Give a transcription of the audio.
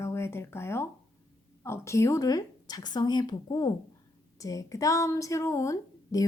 뭐라고 해야 될까요? 개요를 작성해 보고 이제 그 다음 새로운 내용.